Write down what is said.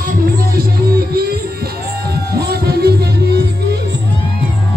भुवनेश्वरी की, माँ देवी की।